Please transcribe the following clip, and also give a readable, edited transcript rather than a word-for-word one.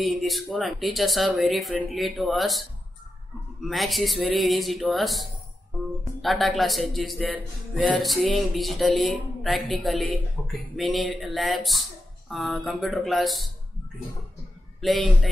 In this school, and teachers are very friendly to us. Maths is very easy to us. Tata Class Edge is there. We are seeing digitally, practically, many labs, computer class, playing time.